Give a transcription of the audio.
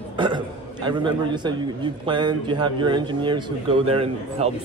I remember you said you planned, you have your engineers who go there and help.